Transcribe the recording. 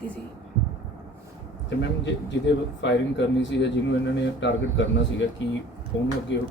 سی۔ تے میم، جیہدے فائرنگ کرنی سی جاں جیہنوں ایہناں نے ٹارگٹ کرنا سیگا، کہ اوہنوں اگے؟